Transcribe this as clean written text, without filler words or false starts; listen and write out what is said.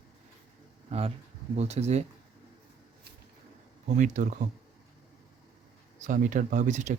আর বলছে যে ভূমির দৈর্ঘ্য 6 মিটার, বাহু বিশিষ্ট।